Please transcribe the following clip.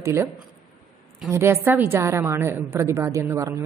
രസവിചാരമാണ് പ്രതിപാദ്യം എന്ന് പറഞ്ഞു.